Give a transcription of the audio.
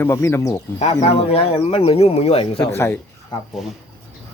บ่มีน้ำมูก ครับครับ มีน้ำมูก มันเหมือนยุ่มเหมือนย่อย เป็นไข้ ครับผม